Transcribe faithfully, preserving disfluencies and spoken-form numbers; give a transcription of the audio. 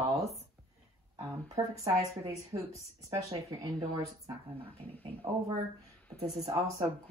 Balls. Um, perfect size for these hoops, especially if you're indoors, it's not gonna knock anything over. But this is also